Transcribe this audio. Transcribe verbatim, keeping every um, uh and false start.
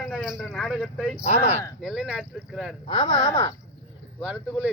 என்ற நாடகத்தை ஆமா. நிலைநாட்டிருக்கிறார். ஆமா ஆமா. வரத்துக்குள்ள.